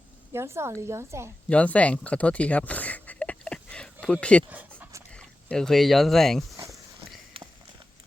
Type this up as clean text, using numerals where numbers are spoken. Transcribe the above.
ย้อนสอนหรือย้อนแสง ย้อนแสงขอโทษทีครับ พูดผิด โอเคย้อนแสง